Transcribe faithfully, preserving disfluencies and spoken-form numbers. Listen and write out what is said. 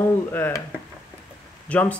Uh, jump.